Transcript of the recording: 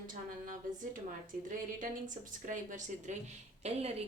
ಚಾನಲ್ನ ವಿಸಿಟ್ ಮಾಡ್ತಿದ್ರೆ, returning subscribers ಇದ್ದರೆ ಎಲ್ಲರಿಗೂ.